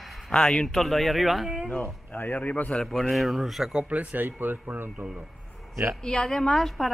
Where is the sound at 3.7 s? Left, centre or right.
Right.